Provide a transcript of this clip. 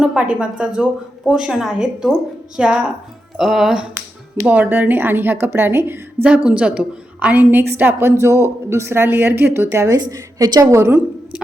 पाठीमागचा जो पोर्शन आहे तो ह्या बॉर्डरने आणि ह्या कपड्याने झाकून जातो. आणि नेक्स्ट आपण जो दुसरा लेअर घेतो त्यावेळेस ह्याच्यावरून.